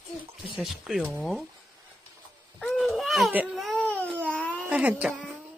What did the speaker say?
優しくよ。あいて。はい、はっちゃん。